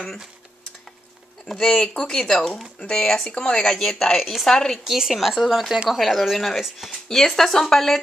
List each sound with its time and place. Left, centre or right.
1.4 s speech: centre
4.2 s speech: centre